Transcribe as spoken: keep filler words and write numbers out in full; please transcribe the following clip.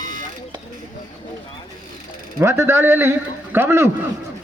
ಮತ್ತೆ ದಾಳಿಯಲ್ಲಿ ಕಮಲು.